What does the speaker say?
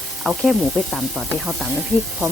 เอาแคบหมูไปต๋ำต๋อนตี้เฮาต๋ำน้ำพริก พอ